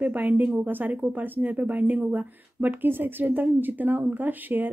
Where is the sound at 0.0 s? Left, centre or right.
Right.